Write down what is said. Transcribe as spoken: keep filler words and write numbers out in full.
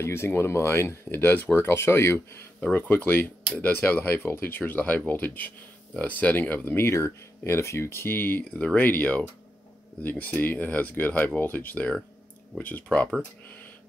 Using one of mine, it does work. I'll show you uh, real quickly. It does have the high voltage. Here's the high voltage uh, setting of the meter, and if you key the radio, as you can see, it has good high voltage there, which is proper.